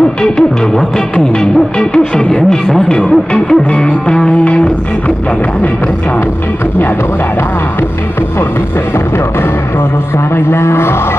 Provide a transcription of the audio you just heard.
Luego a Pekín, soy emisario de mi país. La gran empresa me adorará por mi servicio. Todos a bailar.